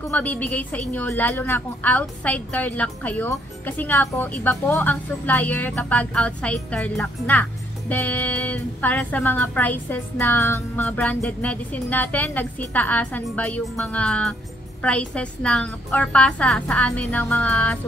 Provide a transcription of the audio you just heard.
Ko mabibigay sa inyo, lalo na kung outside Tarlac kayo. Kasi nga po, iba po ang supplier kapag outside Tarlac na. Then, para sa mga prices ng mga branded medicine natin, nagsitaasan ba yung mga prices ng or pasa sa amin ng mga